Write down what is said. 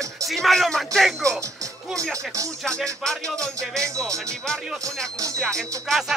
Si mal lo mantengo. Cumbia se escucha del barrio donde vengo. En mi barrio suena cumbia, en tu casa.